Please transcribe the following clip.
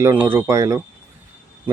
Kilo 100 రూపాయలు.